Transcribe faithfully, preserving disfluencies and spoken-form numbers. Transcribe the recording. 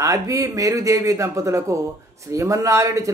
RV Merudevi దంపతులకు శ్రీమన్నారాయణ.